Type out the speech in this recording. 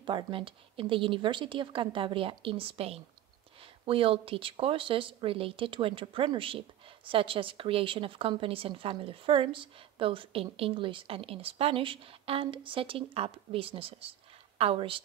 Department in the University of Cantabria in Spain. We all teach courses related to entrepreneurship, such as creation of companies and family firms, both in English and in Spanish, and setting up businesses. Our